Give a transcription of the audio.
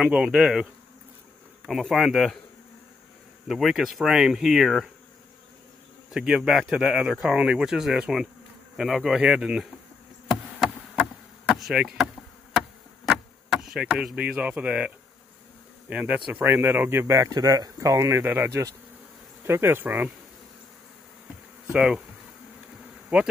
I'm going to do, I'm going to find the weakest frame here to give back to that other colony, which is this one. And I'll go ahead and shake those bees off of that. And that's the frame that I'll give back to that colony that I just took this from. So what